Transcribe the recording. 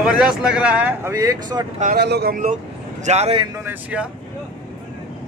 जबरदस्त लग रहा है। अभी 118 लोग हम लोग जा रहे हैं इंडोनेशिया।